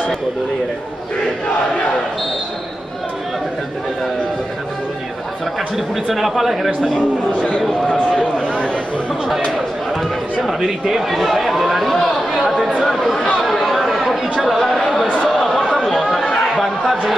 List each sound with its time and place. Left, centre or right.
6.1 s speech: centre
7.9 s speech: left
11.1 s speech: centre
12.8 s chatter: centre
14.6 s speech: centre
15.2 s chatter: centre